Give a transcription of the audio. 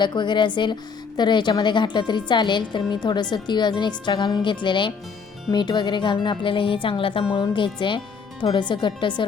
वगैरे असेल तर ह्याच्यामध्ये घातलं तरी चालेल. तर मी थोडंसं तीळ अजून एक्स्ट्रा घालून घेतलेलं आहे. मीठ वगैरे घालून आपल्याला हे चांगलं आता मळून घ्यायचं आहे. थोडंसं घट्टसर.